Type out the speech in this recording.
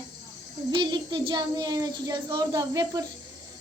Birlikte canlı yayın açacağız. Orada Vapor.